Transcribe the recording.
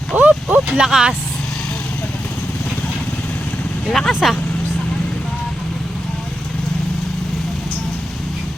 Up, up, lakas. Lakas ah.